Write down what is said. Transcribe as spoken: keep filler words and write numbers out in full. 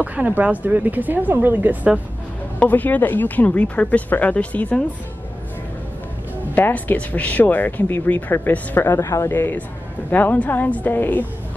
Kind of browse through it because they have some really good stuff over here that you can repurpose for other seasons. Baskets for sure can be repurposed for other holidays. Valentine's Day.